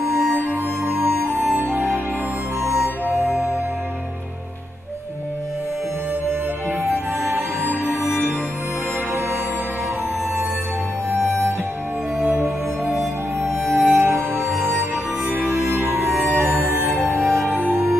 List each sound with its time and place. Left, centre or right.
0.4 s music: right
1.6 s music: right
3.3 s music: centre
7.6 s music: right
12.9 s music: centre
13.7 s music: right
14.0 s music: right
14.6 s music: right
15.5 s music: right
17.2 s music: centre
17.6 s music: right